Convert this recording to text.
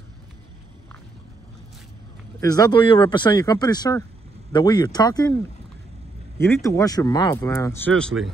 Is that the way you represent your company, sir? The way you're talking? You need to wash your mouth, man. Seriously.